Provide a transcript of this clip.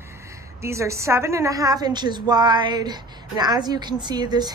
These are 7.5 inches wide, and as you can see, this